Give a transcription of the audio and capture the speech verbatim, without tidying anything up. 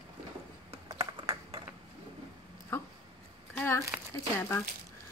好，开啦，开起来吧。